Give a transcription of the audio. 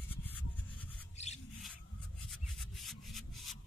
(no speech)